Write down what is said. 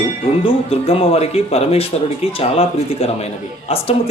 రెండు దుర్గమ్మ వారికి, పరమేశ్వరుడికి చాలా ప్రీతికరమైనవి. అష్టమి.